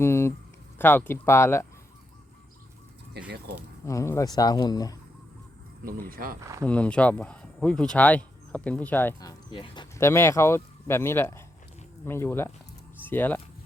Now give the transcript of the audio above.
ข้าวกินปลาแล้ว เห็นเนื้อโครง รักษาหุ่นเนี่ย หนุ่มๆชอบ หนุ่มๆชอบอ่ะหุ้ยผู้ชายเขาเป็นผู้ชาย อ่าเฮีย แต่แม่เขาแบบนี้แหละ ไม่อยู่แล้ว เสียละ